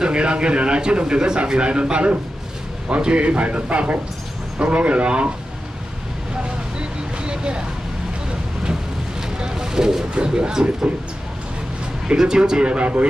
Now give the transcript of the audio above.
两个人过来，这两个送入来200咯，我这一排200块，拢拢有了哦。哦，这个切切，一个少一个嘛，无。